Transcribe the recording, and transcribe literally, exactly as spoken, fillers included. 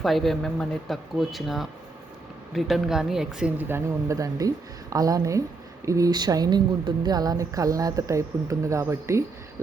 Five MM అనేది తక్కువ వచ్చిన రిటర్న్ కానీ ఎక్స్చేంజ్ కానీ ఉండదండి. అలానే ఇవి షైనింగ్ ఉంటుంది, అలానే కల్నేత టైప్ ఉంటుంది కాబట్టి.